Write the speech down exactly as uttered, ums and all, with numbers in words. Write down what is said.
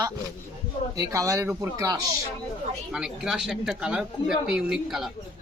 এই কালারের উপর ক্রাশ, মানে ক্রাশ একটা কালার, খুব একটা ইউনিক কালার।